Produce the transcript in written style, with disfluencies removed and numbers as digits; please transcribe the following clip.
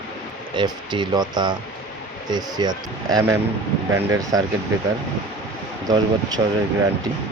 FT লতা 2376 MM ব্র্যান্ডের circuit breaker, 10 বছরের guarantee.